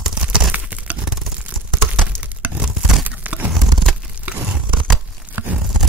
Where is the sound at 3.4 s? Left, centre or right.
Centre.